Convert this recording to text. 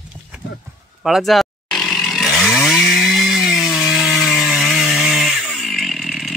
வளைச்சா.